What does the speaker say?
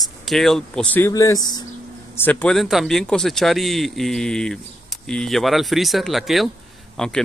Kale posibles. Se pueden también cosechar y llevar al freezer la kale, aunque